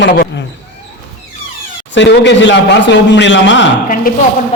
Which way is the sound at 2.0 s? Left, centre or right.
Left.